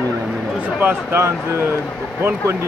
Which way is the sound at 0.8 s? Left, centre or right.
Right.